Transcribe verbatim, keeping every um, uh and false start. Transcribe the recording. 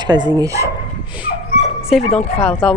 Casinhas. Servidão que fala, tá?